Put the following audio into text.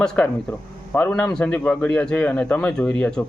નમસ્કાર મિત્રો, મારું નામ સંદીપ વાગડિયા છે અને તમે જોઈ રહ્યા છો.